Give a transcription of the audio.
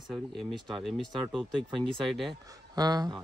Sir Amistar top तो एक fungicide है। हाँ।